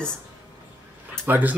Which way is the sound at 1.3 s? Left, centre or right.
Centre.